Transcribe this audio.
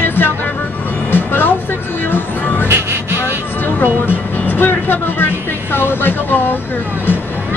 Is down the river, but all six wheels are still rolling. It's clear to come over anything solid like a log or